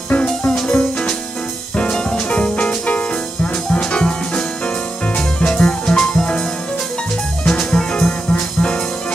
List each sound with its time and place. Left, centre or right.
0.1 s music: left
0.5 s music: centre
7.4 s music: centre